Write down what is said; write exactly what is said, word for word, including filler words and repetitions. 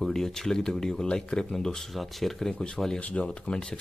Video अच्छी लगी तो वीडियो को लाइक करें, अपने दोस्तों के साथ शेयर करें। कोई सवाल या सुझाव तो कमेंट सेक्शन।